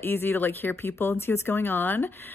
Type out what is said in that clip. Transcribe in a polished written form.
Easy to like hear people and see what's going on.